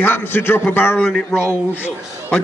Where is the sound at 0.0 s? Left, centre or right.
Left.